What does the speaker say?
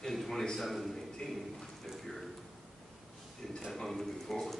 In 2719, if you're intent on moving forward.